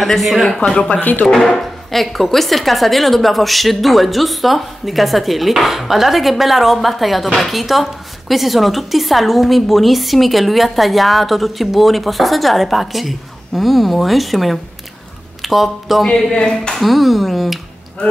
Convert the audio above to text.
Adesso vi inquadro Paquito. Ecco, questo è il casatiello, dobbiamo far uscire due, giusto? Di casatielli. Guardate che bella roba ha tagliato Paquito. Questi sono tutti salumi buonissimi che lui ha tagliato, tutti buoni. Posso assaggiare, Pachi? Sì. Buonissimi. Cotto.